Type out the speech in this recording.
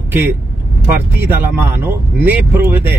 Che partita la mano né provvedente.